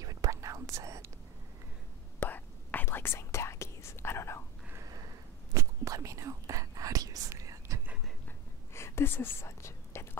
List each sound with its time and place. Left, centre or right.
0.0 s whispering: right
2.1 s whispering: left
5.5 s whispering: right
8.7 s whispering: left